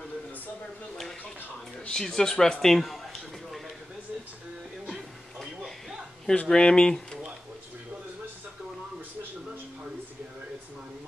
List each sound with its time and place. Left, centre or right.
1.9 s speech: centre
4.9 s a sound: centre
6.3 s speech: centre